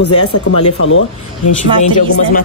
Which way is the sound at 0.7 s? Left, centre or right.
Left.